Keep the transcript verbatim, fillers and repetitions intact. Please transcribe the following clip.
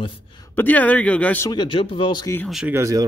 With. But yeah, there you go, guys. So we got Joe Pavelski. I'll show you guys the other